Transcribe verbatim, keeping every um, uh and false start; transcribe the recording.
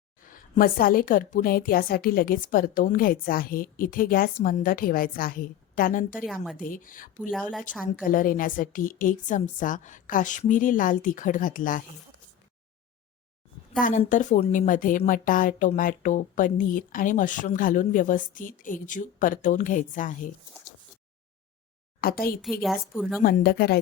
मसाले करपू नयेत यासाठी लगेच परतवून घ्यायचा आहे. इथे गॅस मंद ठेवायचा आहे. त्यानंतर यामध्ये पुलावला छान कलर येण्यासाठी एक चमचा काश्मीरी लाल तिखट घातला आहे. त्यानंतर फोडणीमध्ये मटार, टोमॅटो, पनीर आणि मशरूम घालून व्यवस्थित एकजीव परतवून घ्यायचा आहे. आता इथे गॅस पूर्ण मंद करायचा.